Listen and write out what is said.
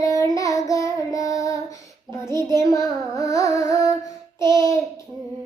ಬರಿದೆ ಮಾತೇಕಿಂದು.